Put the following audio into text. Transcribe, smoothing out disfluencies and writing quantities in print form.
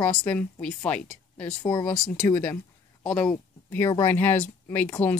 Across them, we fight. There's four of us and two of them. Although Herobrine has made clones.